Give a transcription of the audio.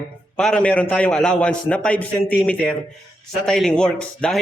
Para meron tayong allowance na 5 cm sa tiling works. Dahil